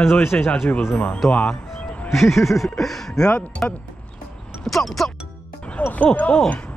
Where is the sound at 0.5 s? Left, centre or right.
Left.